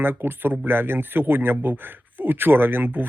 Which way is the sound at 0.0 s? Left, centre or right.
Right.